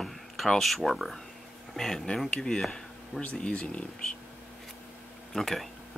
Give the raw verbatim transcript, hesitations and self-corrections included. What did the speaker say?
Kyle Schwarber. Man, they don't give you... Where's the easy names? Okay.